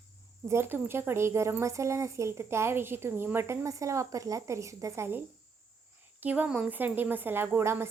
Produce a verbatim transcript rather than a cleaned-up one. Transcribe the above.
जर तुमच्याकडे गरम मसाला नसेल तर त्याऐवजी तुम्ही मटन मसाला वापरला तरीसुद्धा चालेल किंवा मग संडे मसाला, गोडा मसाला.